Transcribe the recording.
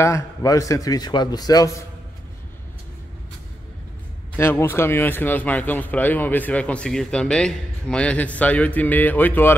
Vai o 124 do Celso. Tem alguns caminhões que nós marcamos para ir, vamos ver se vai conseguir também. Amanhã a gente sai 8h30, 8 horas.